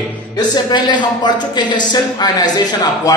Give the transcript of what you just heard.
इससे पहले हम पढ़ चुके हैं self ionization of.